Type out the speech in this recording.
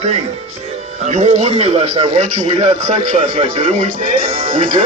Thing. You were with me last night, weren't you? We had sex last night, didn't we? We did.